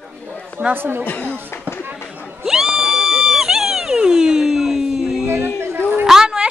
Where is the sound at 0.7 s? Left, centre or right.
Right.